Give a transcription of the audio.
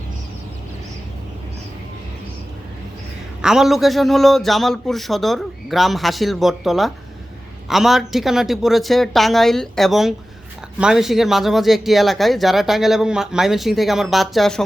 আমার লোকেশন হলো জামালপুর সদর, গ্রাম হাসিল বটতলা। আমার ঠিকানাটি পড়েছে টাঙ্গাইল এবং ময়মনসিংহের মাঝামাঝি একটি এলাকায়। যারা টাঙ্গাইল এবং ময়মনসিংহ থেকে আমার বাচ্চা।